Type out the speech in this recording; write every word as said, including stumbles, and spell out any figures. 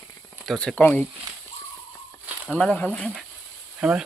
ตดใส่กล้องอีก หันมาแล้วหันมาหันมาหันมา